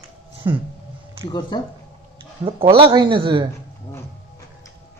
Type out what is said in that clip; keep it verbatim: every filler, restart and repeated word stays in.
হুম। কি করছে? কলা খাই নেছে।